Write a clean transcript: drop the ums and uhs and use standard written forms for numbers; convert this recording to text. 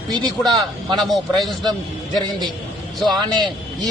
PD కూడా మనము ప్రయోగించడం జరిగింది. సో ఆమె ఈ